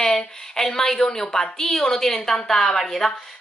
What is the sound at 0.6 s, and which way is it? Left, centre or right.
A woman's voice, centre.